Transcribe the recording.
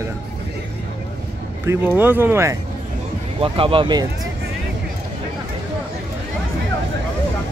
Primoroso ou não é? O acabamento.